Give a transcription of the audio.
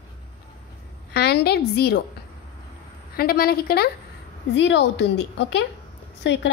ANDed 0 అంటే మనకి ఇక్కడ 0 అవుతుంది. ఓకే, సో ఇక్కడ.